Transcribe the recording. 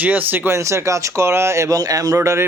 সিকোয়েন্সের কাজ করা এবং এমব্রয়ডারি।